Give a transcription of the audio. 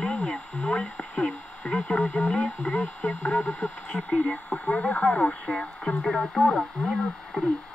Давление 0,7. Ветер у земли 200 градусов 4. Условия хорошие. Температура минус 3.